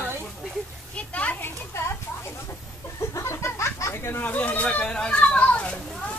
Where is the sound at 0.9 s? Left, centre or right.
Left.